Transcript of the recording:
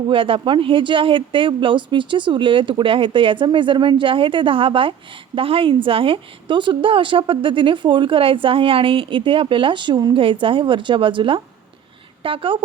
बघूयात आपण. हे जे आहेत ते ब्लाऊज पीसचे उरलेले तुकडे आहेत. तर याचं मेजरमेंट जे आहे ते 10 बाय 10 इंच आहे. तो सुद्धा अशा पद्धतीने फोल्ड करायचा आहे आणि इथे आपल्याला शिवून घ्यायचा आहे वरच्या बाजूला. टाकाऊ.